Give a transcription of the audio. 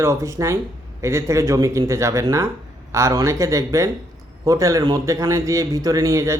Office নাই, এদের থেকে জমি কিনতে যাবেন না। আর অনেকে দেখবেন হোটেলের মধ্যেখানে দিয়ে ভিতরে নিয়ে যায়।